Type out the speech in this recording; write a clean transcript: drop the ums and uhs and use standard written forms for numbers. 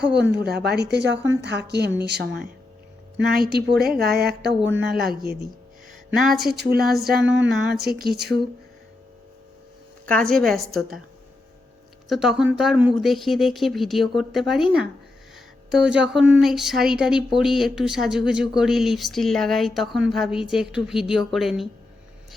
বন্ধুরা, বাড়িতে যখন থাকি এমনি সময় নাইটি পরে গায়ে একটা ওড়না লাগিয়ে দিই, না আছে চুল আঁচড়ানো, না আছে কিছু, কাজে ব্যস্ততা, তো তখন তো আর মুখ দেখিয়ে দেখিয়ে ভিডিও করতে পারি না। তো যখন শাড়ি টাড়ি পরি, একটু সাজুগুজু করি, লিপস্টিক লাগাই, তখন ভাবি যে একটু ভিডিও করে নিই।